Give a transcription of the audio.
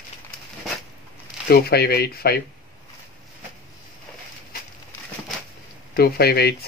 2585, 2586.